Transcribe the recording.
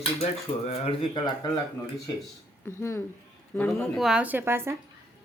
પછી બેઠશું હવે અડધી કલાક, કલાકનો રિસેસ. મને મૂકવા આવશે પાછા.